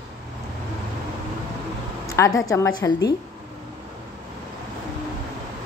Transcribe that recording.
आधा चम्मच हल्दी।